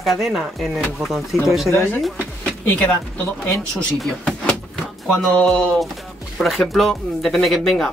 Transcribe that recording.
Cadena en el botoncito ese de allí. Y queda todo en su sitio. Cuando, por ejemplo, depende de quién venga.